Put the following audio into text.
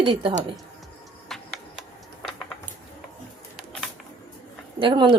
দিতে হবে। দেখুন বন্ধুরা।